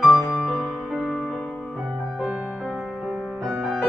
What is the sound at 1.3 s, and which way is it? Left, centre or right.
Music, centre.